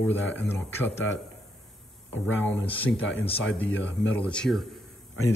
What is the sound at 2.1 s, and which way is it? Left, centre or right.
Speech, centre.